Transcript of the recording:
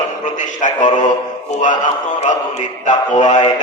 প্রতিষ্ঠা করো। হুয়া আকরাবু লিত্তাকওয়া। এটা।